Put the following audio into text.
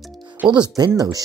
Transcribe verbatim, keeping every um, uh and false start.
Well, there's been no